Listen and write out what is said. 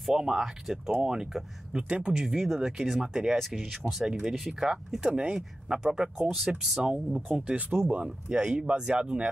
Forma arquitetônica, do tempo de vida daqueles materiais que a gente consegue verificar e também na própria concepção do contexto urbano. E aí, baseado